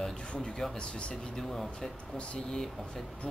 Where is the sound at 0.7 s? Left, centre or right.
Left.